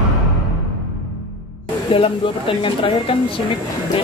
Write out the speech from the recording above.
Dalam dua pertandingan terakhir kan Simic.